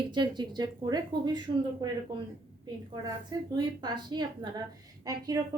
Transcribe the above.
Zigzag zigzag করে খুবই সুন্দর করে এরকম প্রিন্ট করা আছে। দুই পাশেই আপনারা একই রকম।